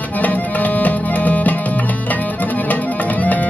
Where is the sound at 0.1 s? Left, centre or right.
Left.